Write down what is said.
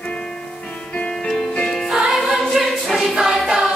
525,000.